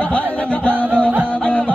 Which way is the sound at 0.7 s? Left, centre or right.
Right.